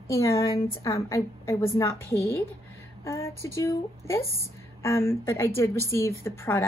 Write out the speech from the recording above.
And I was not paid to do this, but I did receive the product.